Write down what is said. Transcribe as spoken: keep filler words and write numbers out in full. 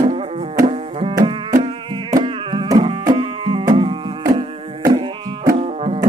(no speech)